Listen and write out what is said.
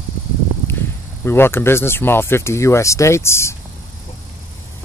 We welcome business from all 50 U.S. states.